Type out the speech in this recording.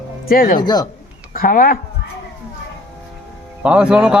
છે જો. ખાવા. પાવ સોનું.